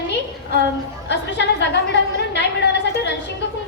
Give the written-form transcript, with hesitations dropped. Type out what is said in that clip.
अस्पृश्यांना जागा मिळावी म्हणून न्याय मिळवण्यासाठी रणशिंग.